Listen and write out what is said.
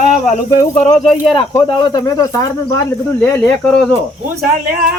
હા વાલુભાઈ, એવું કરો છો યાર? આખો દાડો તમે તો સાર ને બાર બધું લે લે કરો છો. હું સાર લે.